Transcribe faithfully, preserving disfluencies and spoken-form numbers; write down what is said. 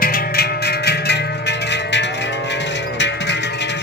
(no speech)